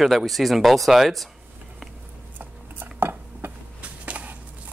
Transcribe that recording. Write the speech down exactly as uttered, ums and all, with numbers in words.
Sure that we season both sides.